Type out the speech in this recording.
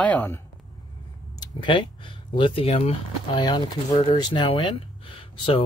Ion. Okay, lithium ion converter is now in. So